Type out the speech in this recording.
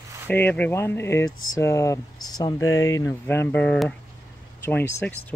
Hey everyone, it's Sunday, November 26th,